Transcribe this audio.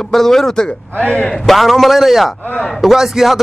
Beledweynuu tega. Waxaan u malaynayaa ugaaskii hadda.